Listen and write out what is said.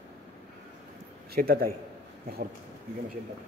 Siéntate ahí, mejor. Yo me siento aquí.